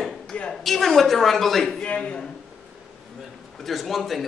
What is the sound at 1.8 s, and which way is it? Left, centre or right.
Speech, left.